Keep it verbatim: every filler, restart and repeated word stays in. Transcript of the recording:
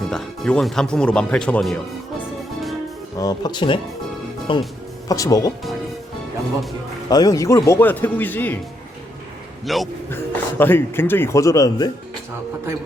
요건 단품으로 만 팔천 원이에요. 어, 팍치네? 형, 팍치 먹어? 아니, 양밖에. 아, 형 이걸 먹어야 태국이지. Nope. 아니, 굉장히 거절하는데? 자, 팟타이.